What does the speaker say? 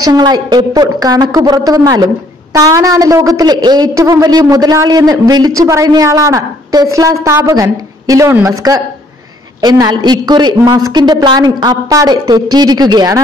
വർഷങ്ങളായി എപ്പോൾ കണക്ക് പുറത്തു വന്നാലും താനാണ് ലോകത്തിലെ ഏറ്റവും വലിയ മുതലാളിയെന്ന് വിളിച്ചു പറയുന്നയാളാണ് ടെസ്ല സ്ഥാപകൻ ഇലോൺ മസ്ക്. എന്നാൽ ഇക്കുറി മസ്കിന്റെ പ്ലാനിംഗ് അപ്പാടെ തെറ്റിയിരിക്കുകയാണ്.